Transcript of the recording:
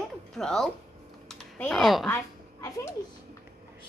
Pro. Maybe Oh. I think.